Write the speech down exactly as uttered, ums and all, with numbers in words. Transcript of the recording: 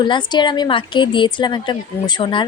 Last year আমি মাকে দিয়েছিলাম একটা সোনার।